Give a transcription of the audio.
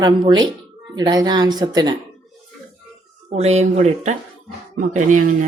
പുളി ഇടാൻ ആവശ്യത്തിന് പുളിയും കൂടി ഇട്ട് നമുക്കിനി അങ്ങനെ.